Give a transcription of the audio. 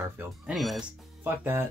Garfield. Anyways, fuck that.